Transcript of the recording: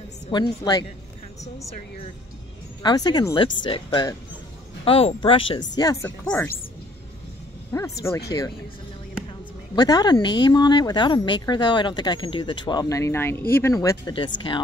Wouldn't like pencils or your I was thinking lipstick, but oh, brushes. Yes, of course. That's really cute. Without a name on it, without a maker though, I don't think I can do the $12.99, even with the discount.